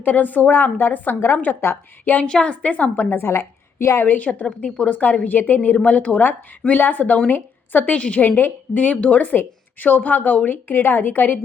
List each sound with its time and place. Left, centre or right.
0.0 s a woman's voice: left
2.2 s a woman's voice: centre; by 4.0 s left
4.0 s a woman's voice: left
7.9 s a woman's voice: centre
8.4 s a woman's voice: left